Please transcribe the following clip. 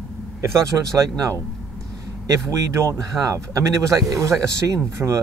If that's what it's like now, if we don't have, I mean, it was like a scene from